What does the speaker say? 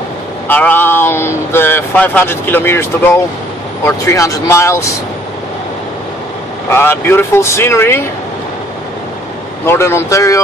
Around 500 kilometers to go, or 300 miles. Beautiful scenery, Northern Ontario.